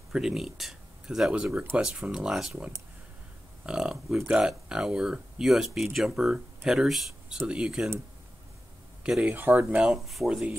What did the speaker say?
Pretty neat, because that was a request from the last one. We've got our USB jumper headers so that you can get a hard mount for the